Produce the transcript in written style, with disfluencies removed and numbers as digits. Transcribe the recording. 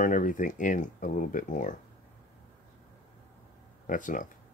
Turn everything in a little bit more. That's enough.